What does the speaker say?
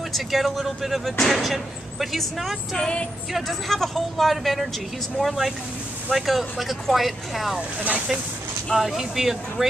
To get a little bit of attention, but he's not, doesn't have a whole lot of energy. He's more like a quiet pal, and I think he'd be a great.